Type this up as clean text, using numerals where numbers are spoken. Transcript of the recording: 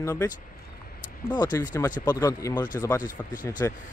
Być, bo oczywiście macie podgląd i możecie zobaczyć faktycznie, czy